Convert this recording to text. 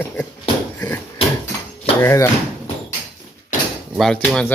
Wara cuman.